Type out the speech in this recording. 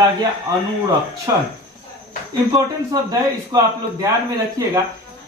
आ गया अनुरक्षण। इंपॉर्टेंट शब्द है, इसको आप लोग ध्यान में रखिएगा।